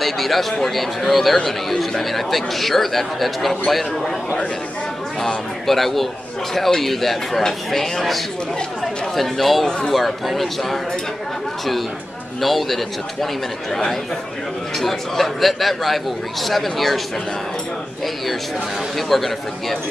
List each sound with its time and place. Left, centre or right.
0.0 s a man's voice: centre
5.7 s a man's voice: centre
9.7 s speech: centre
9.9 s a man's voice: centre
12.4 s a man's voice: centre
14.8 s a man's voice: centre
18.9 s a man's voice: centre